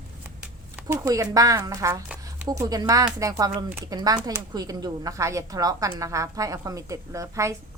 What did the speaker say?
พูดคุยกันบ้างนะคะ พูดคุยกันบ้างแสดงความโรแมนติกกันบ้างถ้ายังคุยกันอยู่นะคะ อย่าทะเลาะกันนะคะไพ่ uncommitted เลยไพ่